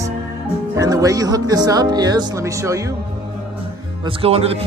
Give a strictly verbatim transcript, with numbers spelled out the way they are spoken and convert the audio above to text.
And the way you hook this up is, let me show you. Let's go under the